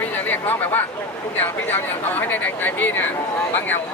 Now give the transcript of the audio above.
พี่จะเรียกร้องแบบว่าทุกอย่างพี่จะเอาให้ได้ใจพี่เนี่ยบางอย่างผม